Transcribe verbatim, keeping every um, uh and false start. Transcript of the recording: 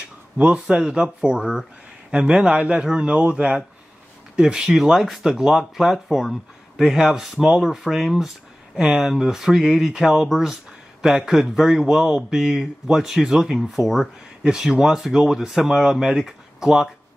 We'll set it up for her. And then I let her know that if she likes the Glock platform, they have smaller frames and the three eighty calibers that could very well be what she's looking for if she wants to go with the semi-automatic Glock.